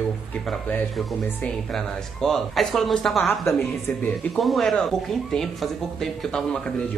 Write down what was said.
Eu fiquei paraplégico, eu comecei a entrar na escola, a escola não estava apta a me receber. E como era pouquinho tempo, fazia pouco tempo que eu estava numa cadeira de